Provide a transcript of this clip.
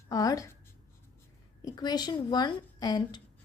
Add equation 1 and